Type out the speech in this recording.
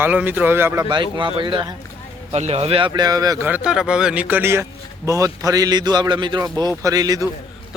હાલો મિત્રો, હવે આપણા બાઇકમાં પડ્યા છે, એટલે હવે આપણે હવે ઘર તરફ હવે નીકળીએ. બહુ જ ફરી લીધું આપણે મિત્રો, બહુ ફરી લીધું.